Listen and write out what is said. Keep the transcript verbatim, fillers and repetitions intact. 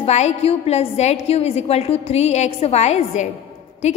Y cube plus Z cube is equal to three X Y Z. ठीक।